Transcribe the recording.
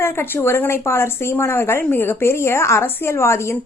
கட்சி ஒருங்கிணைப்பாளர் சீமான் அவர்கள் மிகப்பெரிய அரசியல்வாதியின்.